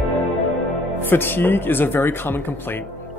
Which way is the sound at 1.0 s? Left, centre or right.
Left.